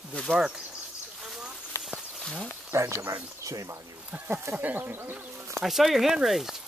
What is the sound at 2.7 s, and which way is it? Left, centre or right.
Speech, right.